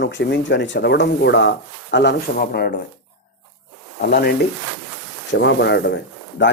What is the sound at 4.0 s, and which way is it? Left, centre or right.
Speech, left.